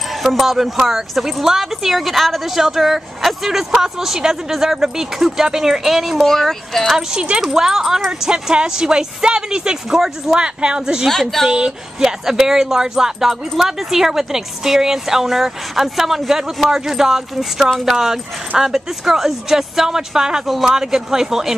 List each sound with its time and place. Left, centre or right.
0.1 s speech: centre
6.2 s speech: centre
7.0 s speech: centre
9.9 s speech: centre
10.4 s speech: right
11.1 s speech: centre
11.4 s speech: centre
20.4 s speech: centre
20.7 s speech: centre